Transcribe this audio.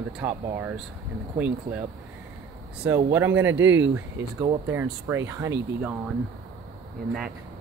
The top bars and the queen clip. So what I'm gonna do is go up there and spray Honey-B-Gone in that.